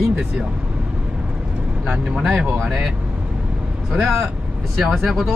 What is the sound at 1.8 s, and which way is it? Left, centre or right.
Speech, centre.